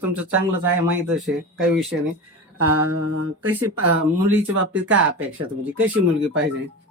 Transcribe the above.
तुमचं चांगलंच आहे, माहीत असे, काही विषय नाही. कशी मुलीच्या बाबतीत काय अपेक्षा तुमची, कशी मुलगी पाहिजे?